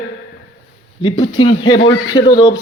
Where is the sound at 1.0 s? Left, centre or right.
Centre.